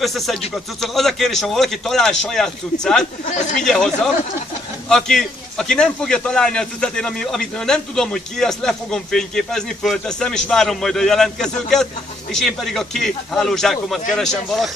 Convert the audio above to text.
Összeszedjük a cuccokat. Az a kérdés, ha valaki talál saját cuccát, azt vigye haza. Aki nem fogja találni a cuccát, én amit nem tudom, hogy ki, azt le fogom fényképezni, fölteszem, és várom majd a jelentkezőket, és én pedig a kék hálózsákomat keresem valaki.